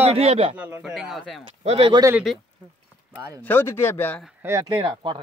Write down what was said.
ఇటు అబ్బా. ఓ గొడ్డలి ఇటు. చవితి అబ్బా. ఏ అట్లేరా.